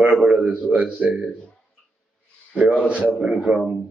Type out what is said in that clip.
Purport of this verse says, we are all suffering from